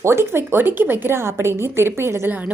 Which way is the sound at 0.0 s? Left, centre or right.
Right.